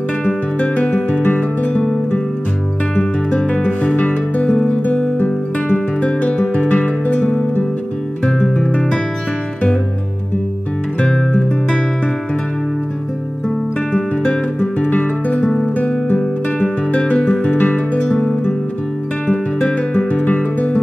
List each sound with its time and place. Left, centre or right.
0.6 s music: left
3.0 s music: left
13.9 s guitar: centre
16.2 s guitar: centre
17.6 s music: left
19.2 s music: centre